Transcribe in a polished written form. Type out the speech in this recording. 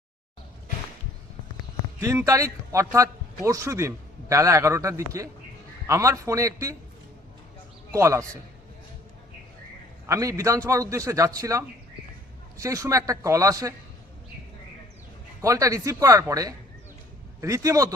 3 তারিখ অর্থাৎ পরশুদিন বেলা 11টার দিকে আমার ফোনে একটি কল আসে। আমি বিধানসভার উদ্দেশ্যে যাচ্ছিলাম, সেই সময় একটা কল আসে। কলটা রিসিভ করার পরে রীতিমতো।